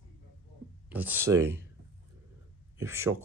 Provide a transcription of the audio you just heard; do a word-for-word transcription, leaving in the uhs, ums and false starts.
Let's see if she'll